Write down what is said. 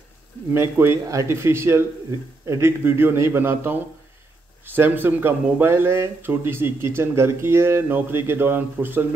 मैं कोई artificial edit video नहीं बनाता हूँ। सैमसंग का मोबाइल है, छोटी सी किचन घर की है, नौकरी के दौरान फुर्सत।